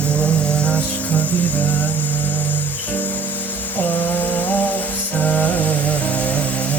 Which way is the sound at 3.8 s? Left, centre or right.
Left.